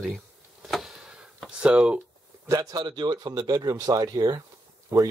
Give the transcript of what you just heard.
So that's how to do it from the bedroom side here, where